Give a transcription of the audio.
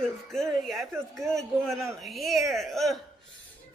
Feels good, yeah. It feels good going on the hair. Ugh.